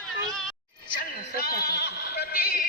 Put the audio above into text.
असं टाकायचं.